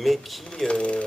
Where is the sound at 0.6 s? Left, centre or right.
Left.